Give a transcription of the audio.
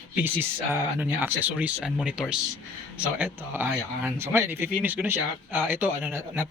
PCs, ano niya, accessories and monitors. So eto, ayan. So ngayon, i-finish ko na siya. Ito, ano na.